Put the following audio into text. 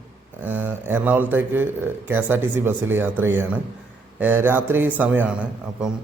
എറണാകുളത്തേക്ക് KSRTC ബസ്സിൽ യാത്ര ചെയ്യുകയാണ്. രാത്രി സമയമാണ്. അപ്പം.